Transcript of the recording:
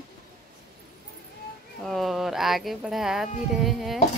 और आगे बढ़ा भी रहे हैं।